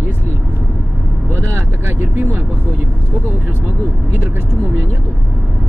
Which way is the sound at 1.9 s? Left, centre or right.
Right.